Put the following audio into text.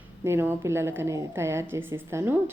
నేను పిల్లలకనేది తయారు చేసి ఇస్తాను.